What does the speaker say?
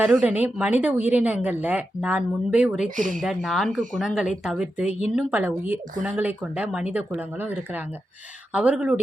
கருடனே, மனித உயிரினங்களில் நான் முன்பே உரைத்திருந்த 4 குணங்களை தவிர்த்து இன்னும் பல குணங்களை கொண்ட மனித குலங்களும் இருக்கிறாங்க. அவர்களுடைய